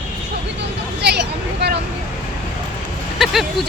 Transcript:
ছবি তুলতে যাই, অন্ধকার অন্ধকার। পূজা।